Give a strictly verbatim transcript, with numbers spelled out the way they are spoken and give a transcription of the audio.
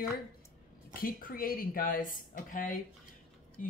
Keep creating, guys, okay?